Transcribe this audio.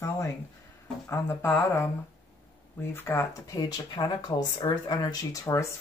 Selling. On the bottom, we've got the Page of Pentacles, Earth Energy, Taurus,